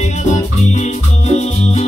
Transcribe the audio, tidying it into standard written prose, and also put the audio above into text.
A Cristo.